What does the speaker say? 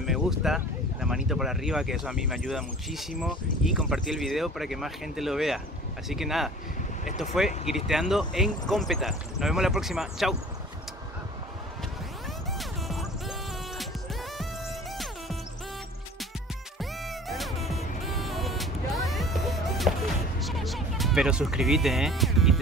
Me gusta, la manito para arriba, que eso a mí me ayuda muchísimo, y compartí el video para que más gente lo vea. Así que nada, esto fue Guiristeando en Cómpeta. Nos vemos la próxima. Chau. Pero suscríbete, ¿eh?